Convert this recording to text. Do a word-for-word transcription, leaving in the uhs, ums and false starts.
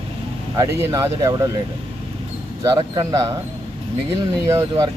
అడిగి నాదుడు ఎవడో లేడు. జరగకుండా మిగిలిన నియోజకవర్గ.